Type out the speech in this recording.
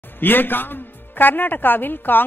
ये काम கர்நாடகாவில்.